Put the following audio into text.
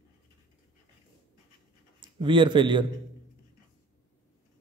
Weir failure.